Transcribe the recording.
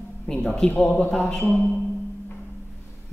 Mind a kihallgatáson,